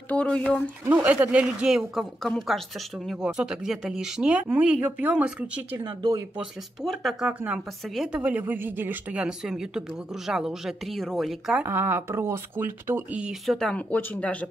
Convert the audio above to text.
Которую, ну, это для людей, кому кажется, что у него что-то где-то лишнее. Мы ее пьем исключительно до и после спорта, как нам посоветовали. Вы видели, что я на своем ютубе выгружала уже 3 ролика про скульпту, и все там очень даже